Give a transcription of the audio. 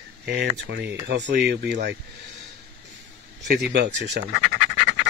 And 28. Hopefully it'll be like 50 bucks or something.